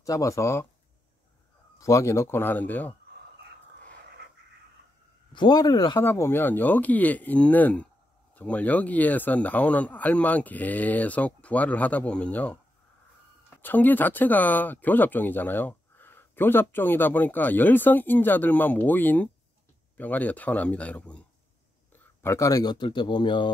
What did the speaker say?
잡아서 부화기에 넣곤 하는데요. 부화를 하다 보면 여기에 있는, 정말 여기에서 나오는 알만 계속 부화를 하다 보면요, 청계 자체가 교잡종이잖아요. 교잡종이다 보니까 열성 인자들만 모인 병아리가 태어납니다, 여러분. 발가락이 어떨 때 보면